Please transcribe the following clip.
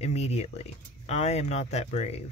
immediately. I am not that brave.